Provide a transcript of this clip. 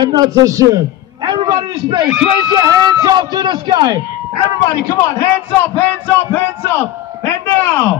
I'm not so sure. Everybody in this place, raise your hands up to the sky. Everybody, come on, hands up, hands up, hands up. And now,